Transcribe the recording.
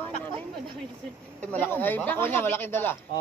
Ay, malaki. Ay, bako niya, malaking dala.